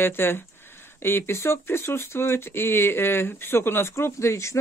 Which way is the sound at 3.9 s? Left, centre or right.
Left.